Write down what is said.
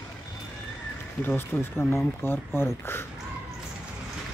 दोस्तों इसका नाम कार पार्क।